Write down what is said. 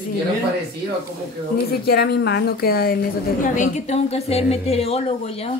Era parecido a cómo quedó. Ni siquiera mi mano queda en eso. Ya ven que tengo que ser meteorólogo ya.